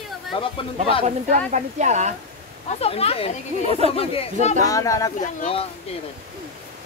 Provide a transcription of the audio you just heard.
Babak penentuan. Babak penentuan panitia lah. Osok lah. Osok mangke. Nah, anak-anakku ya. Oh, oke.